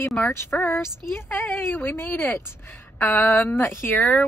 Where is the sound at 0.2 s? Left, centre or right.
Left.